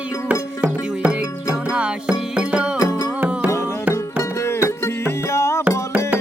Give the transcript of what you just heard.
দুই একজন আসিল। তার রূপ দেখিয়া বলে।